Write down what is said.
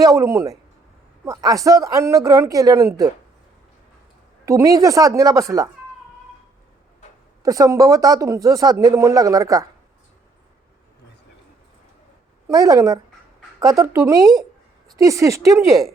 अवलंबून आहे. मग असं अन्न ग्रहण केल्यानंतर तुम्ही जर साधनेला बसला तर संभवतः तुमचं साधनेत मन लागणार का? नाही लागणार. का तर तुम्ही ती सिस्टीम जी आहे.